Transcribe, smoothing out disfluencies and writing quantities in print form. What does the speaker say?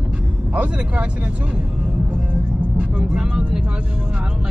I was in a car accident too. From the time I was in the car accident with her, I don't like.